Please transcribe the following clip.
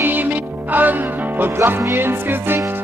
Mich an und lach mir ins Gesicht.